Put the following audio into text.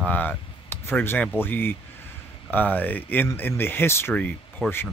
For example, he in the history portion of